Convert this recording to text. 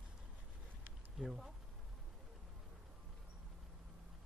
Jo.